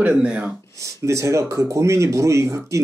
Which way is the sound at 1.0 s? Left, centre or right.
Right.